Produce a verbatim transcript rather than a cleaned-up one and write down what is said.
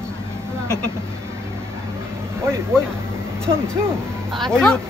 Why, why? Turn, turn. Why you